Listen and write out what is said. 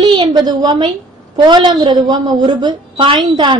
என்பது உவமை, போலங்கிறது உவம உருபு, பாய்ந்தான்.